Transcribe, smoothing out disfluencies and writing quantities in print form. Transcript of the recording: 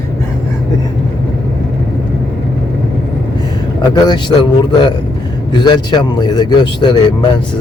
Arkadaşlar burada Güzelçamlı'yı da göstereyim ben size.